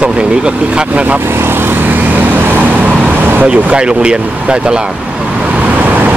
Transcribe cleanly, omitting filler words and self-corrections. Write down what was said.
ส่งแห่งนี้ก็คึกคักนะครับ ก็อยู่ใกล้โรงเรียนใกล้ตลาด